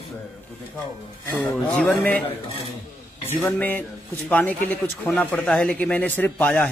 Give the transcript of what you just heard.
तो जीवन में कुछ पाने के लिए कुछ खोना पड़ता है, लेकिन मैंने सिर्फ पाया है।